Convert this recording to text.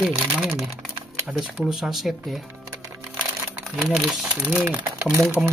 Lumayan ya. Ada 10 saset ya. Ini habis ini kembung-kembung.